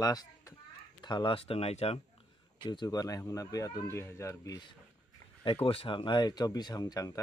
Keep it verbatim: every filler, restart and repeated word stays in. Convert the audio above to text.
Last thalas tengai chang chu chu ko nai hong na pe atun dui hajar bish Ekos hang ai chobbish hang chang ta.